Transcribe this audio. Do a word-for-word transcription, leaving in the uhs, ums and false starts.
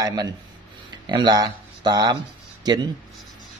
Mình em là tám chín.